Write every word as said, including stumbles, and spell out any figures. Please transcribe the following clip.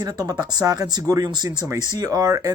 Na tumatak sa akin siguro yung scene sa may C R and